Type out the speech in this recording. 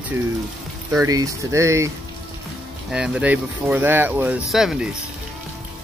To 30s today, and the day before that was 70s.